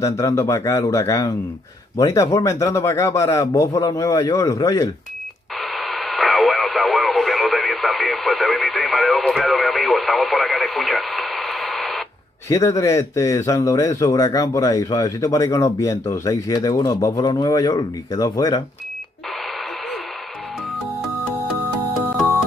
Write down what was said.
Está entrando para acá el huracán. Bonita forma entrando para acá para Buffalo, Nueva York, Roger. Está bueno, copiándote bien también. Pues 73, me alegro copiado, mi amigo. Estamos por acá en escucha. 73, San Lorenzo, huracán por ahí. Suavecito por ahí con los vientos. 671, Buffalo, Nueva York. Y quedó afuera.